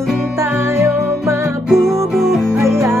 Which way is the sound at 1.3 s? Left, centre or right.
Right.